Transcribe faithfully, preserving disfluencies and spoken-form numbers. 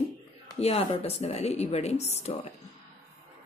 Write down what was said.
ഈ R dot എസിന്റെ value ഇവിടെയും സ്റ്റോർ ചെയ്യും.